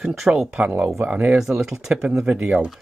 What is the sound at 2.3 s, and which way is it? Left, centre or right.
Speech, right.